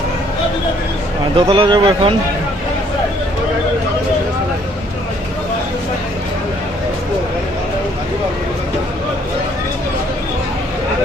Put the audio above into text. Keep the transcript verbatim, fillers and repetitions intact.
দোতলা যাবো এখন।